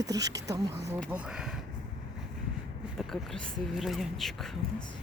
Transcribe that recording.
Трошки там Глобал. Ось такий красивий райончик у нас.